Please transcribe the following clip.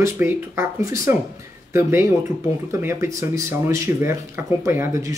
Respeito à confissão. Também, outro ponto também, a petição inicial não estiver acompanhada de